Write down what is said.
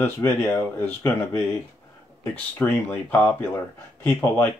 This video is going to be extremely popular. People like